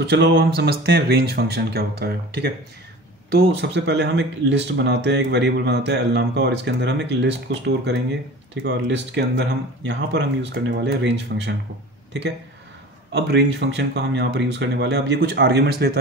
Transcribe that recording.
तो चलो अब हम समझते हैं रेंज फंक्शन क्या होता है, ठीक है। तो सबसे पहले हम एक लिस्ट बनाते हैं, एक वेरिएबल बनाते हैं एल नाम का, और इसके अंदर हम एक लिस्ट को स्टोर करेंगे, ठीक है। और लिस्ट के अंदर हम यहाँ पर यूज़ करने वाले हैं रेंज फंक्शन को, ठीक है। अब रेंज फंक्शन को हम यहाँ पर यूज़ करने वाले हैं। अब ये कुछ आर्ग्यूमेंट्स लेता